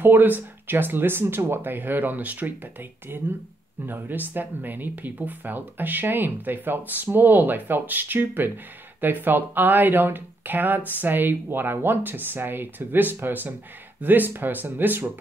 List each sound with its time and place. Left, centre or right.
0.0 s speech: right